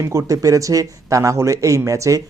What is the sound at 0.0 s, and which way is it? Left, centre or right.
A man's voice, right.